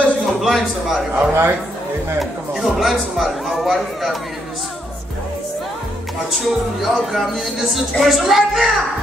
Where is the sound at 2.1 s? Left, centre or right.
Centre.